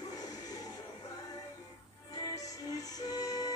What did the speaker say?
(no speech)